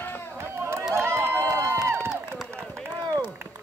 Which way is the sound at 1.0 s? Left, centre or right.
Right.